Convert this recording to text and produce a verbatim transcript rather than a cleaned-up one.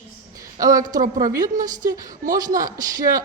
Електропровідності можна ще.